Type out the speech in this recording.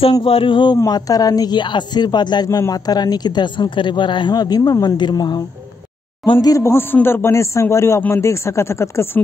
संगवारी हो, माता रानी के आशीर्वाद ले आज मैं माता रानी के दर्शन करे बर आए हूँ। अभी मैं मंदिर में हूँ। मंदिर बहुत सुंदर बने संगवारी हो, आप मन देख सकत ह कतका सुंदर।